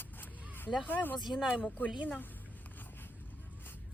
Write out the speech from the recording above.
Лягаємо, згинаємо коліна.